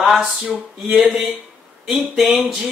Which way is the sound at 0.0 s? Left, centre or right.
Centre.